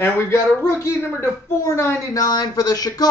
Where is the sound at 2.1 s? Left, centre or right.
Left.